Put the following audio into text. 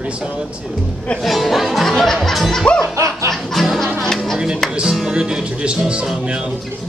Pretty solid too. We're gonna do a traditional song now.